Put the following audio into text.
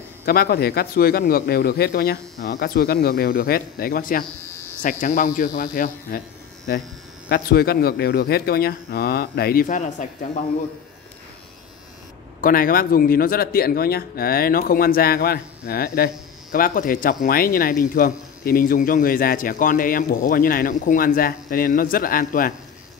Các bác có thể cắt xuôi cắt ngược đều được hết các bác nhá. Đó, cắt xuôi cắt ngược đều được hết. Đấy các bác xem. Sạch trắng bong chưa các bác thấy không? Đấy. Đây, cắt xuôi cắt ngược đều được hết các bác nhá. Đó, đẩy đi phát là sạch trắng bong luôn. Con này các bác dùng thì nó rất là tiện các bác nhá. Đấy, nó không ăn da các bác này. Đấy, đây. Các bác có thể chọc ngoáy như này bình thường thì mình dùng cho người già trẻ con đây, em bổ vào như này nó cũng không ăn da, cho nên nó rất là an toàn.